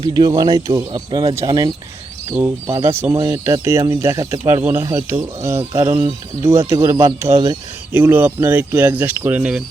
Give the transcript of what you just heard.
Video বানাই তো আপনারা জানেন, তো বাঁধার সময়টাতে আমি দেখাতে পারবো না হয়তো, কারণ দু হাতে করে বাঁধতে হবে। এগুলো আপনারা একটু অ্যাডজাস্ট করে নেবেন।